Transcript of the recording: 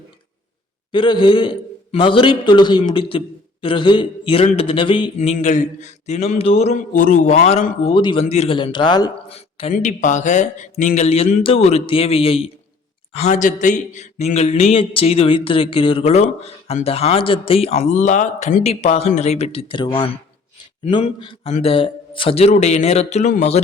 பிறகு மக்ரிப் தொழுகை முடித்த பிறகு 2 தடவை நீங்கள் தினம்தோறும் ஒரு வாரம் ஓதி வந்தீர்கள் என்றால் கண்டிப்பாக நீங்கள் எந்த ஒரு தேவையை ஹாஜத்தை நீங்கள் நியத் செய்து வைத்திருக்கிறீர்களோ அந்த ஹாஜத்தை அல்லாஹ் கண்டிப்பாக நிறைவேற்றி தருவான். இன்னும் அந்த ஃபஜருடைய நேரத்திலும்.